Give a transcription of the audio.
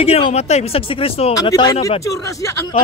Hindi na mamatay bisag si Kristo natawo Ang divine na, Brad. nature na siya ang.